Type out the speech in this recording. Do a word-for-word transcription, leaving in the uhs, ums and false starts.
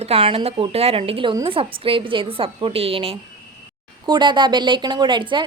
കാണുന്ന കൂട്ടുകാരുണ്ടെങ്കിൽ ഒന്ന് സബ്സ്ക്രൈബ് ചെയ്ത് സപ്പോർട്ട് ചെയ്യണേ. കൂടാതെ ആ ബെല്ലൈക്കണും കൂടെ അടിച്ചാൽ.